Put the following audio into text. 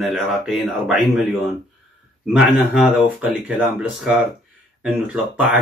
العراقيين 40 مليون، معنى هذا وفقا لكلام بلسخارت أنه 13.